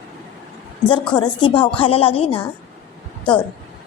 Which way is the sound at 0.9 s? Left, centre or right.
Centre.